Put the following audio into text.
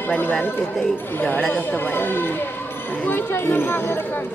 परिवार त्यस्तै झगडा जस्तो भयो।